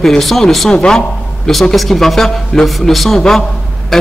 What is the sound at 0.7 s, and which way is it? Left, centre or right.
Speech, centre.